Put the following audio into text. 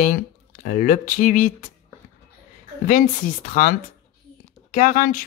Le petit 8, 26, 30, 48.